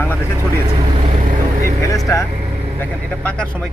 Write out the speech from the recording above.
বাংলাদেশে ছড়িয়েছে। তো এই ভেলেজটা দেখেন, এটা পাকার সময়।